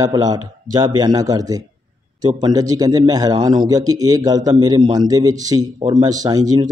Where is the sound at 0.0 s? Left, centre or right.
Centre.